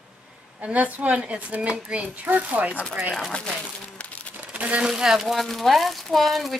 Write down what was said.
And this one is the mint green turquoise gray and pink. And then we have one last one, which